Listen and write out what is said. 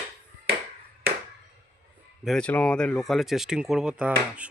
ভেবেছিলাম আমাদের লোকালে চেস্টিং করব, তা।